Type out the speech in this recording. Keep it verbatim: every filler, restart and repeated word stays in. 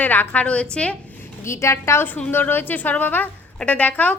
রাখা রয়েছে। গিটারটাও সুন্দর রয়েছে। সর বাবা, এটা দেখাও।